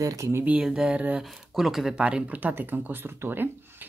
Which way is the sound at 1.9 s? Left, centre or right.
Centre.